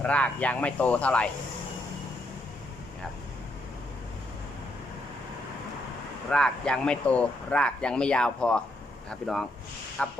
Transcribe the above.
รากยังไม่โตเท่าไหร่ นะครับ รากยังไม่โต รากยังไม่ยาวพอนะครับพี่น้องถ้า